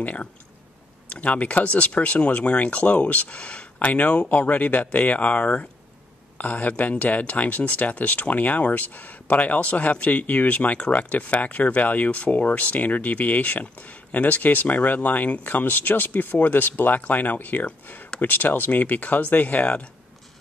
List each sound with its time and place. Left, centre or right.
0.0 s speech: left